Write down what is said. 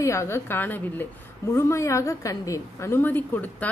காணவில்லை. முழுமையாகக் கண்டேன். அனுமதி கொடுத்தால்.